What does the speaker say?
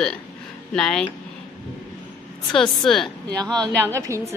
来测试，然后两个瓶子。